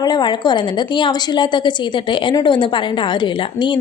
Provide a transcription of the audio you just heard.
അവളെ വഴക്ക് പറയുന്നുണ്ട്. നീ ആവശ്യമില്ലാത്തൊക്കെ ചെയ്തിട്ട് എന്നോട് വന്ന് പറയേണ്ട കാര്യമില്ല, നീ.